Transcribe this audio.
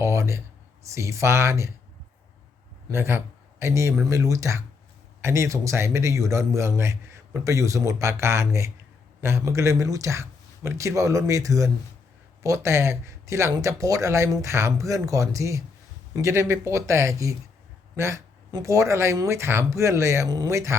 เนี่ยสีฟ้าเนี่ย นะครับไอ้นี่มันไม่รู้จัก ไอ้นี่สงสัยไม่ได้อยู่ดอนเมืองไง มันไปอยู่สมุทรปราการไง นะมันก็เลยไม่รู้จัก มันคิดว่ารถเมล์เถื่อน โป๊แตกที่หลังจะโพสอะไรมึงถามเพื่อนก่อนที่ มึงจะได้ไม่โป๊แตกอีก นะมึงโพสอะไรมึงไม่ถามเพื่อนเลยอ่ะมึงไม่ถาม